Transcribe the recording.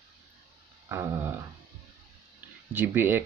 GBX.